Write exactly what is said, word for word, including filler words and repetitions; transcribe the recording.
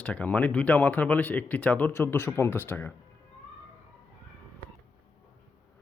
টাকা, মানে দুইটা মাথার বালিশ একটি চাদর চোদ্দোশো পঞ্চাশ টাকা।